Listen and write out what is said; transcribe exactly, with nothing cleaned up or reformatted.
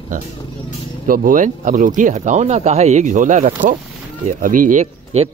हाँ। तो भुवन अब रोटी हटाओ ना, कहा एक झोला रखो, अभी एक एक।